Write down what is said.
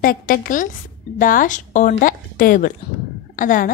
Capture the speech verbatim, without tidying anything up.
Spectacles dash on the table. അതാണ്.